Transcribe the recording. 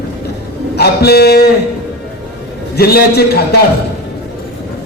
आपले जिल्ह्याचे खासदार.